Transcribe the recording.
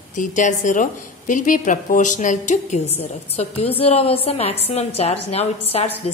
Theta 0 will be proportional to Q0. So Q0 was the maximum charge. Now it starts